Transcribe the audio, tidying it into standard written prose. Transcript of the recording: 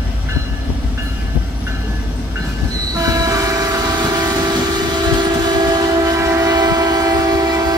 (no speech)